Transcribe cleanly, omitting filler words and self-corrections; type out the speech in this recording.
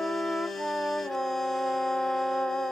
(no speech)